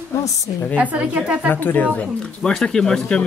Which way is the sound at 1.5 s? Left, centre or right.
Left.